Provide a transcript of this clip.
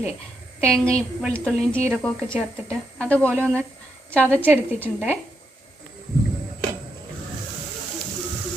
തേങ്ങയും വെളുത്തുള്ളിയും ജീരകവും ഒക്കെ ചേർത്തിട്ട് അതുപോലെ ഒന്ന് ചതച്ചെടുത്തിട്ടുണ്ട്.